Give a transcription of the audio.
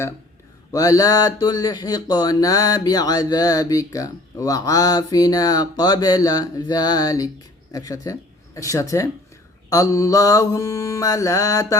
ওয়ালা তুলহিকনা বিআযাবিকা ওয়াআফিনা ক্বাবলা যালিক। একসাথে একসাথে। আল্লাহুম্মা লা।